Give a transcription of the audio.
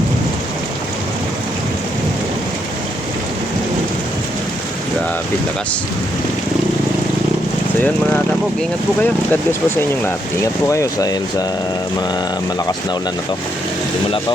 Grabe, lakas. So yun mga kamog, ingat po kayo. God bless po sa inyong lahat. Ingat po kayo dahil sa mga malakas na ulan na to. Simula pa.